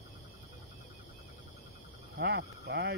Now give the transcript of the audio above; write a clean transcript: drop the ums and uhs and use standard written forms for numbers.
Rapaz.